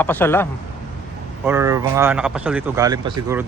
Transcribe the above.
Nakapasyal lang. Or mga nakapasyal dito galing pa siguro.